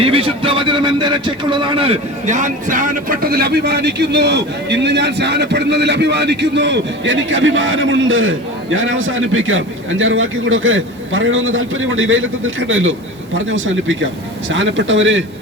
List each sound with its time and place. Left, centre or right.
0.0 s a man's voice: right